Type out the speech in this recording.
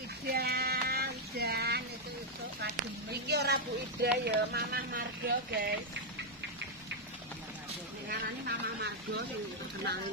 Ida, udan esuk-esuk kademen. Iki ora Bu Ida ya, Mamah Margo, guys. Ngarani Mamah Margo sing terkenal.